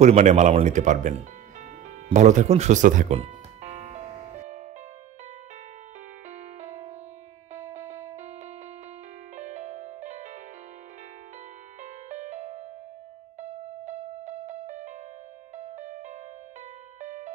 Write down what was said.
পরিমাণে মালামাল নিতে পারবেন। ভালো থাকুন, সুস্থ থাকুন।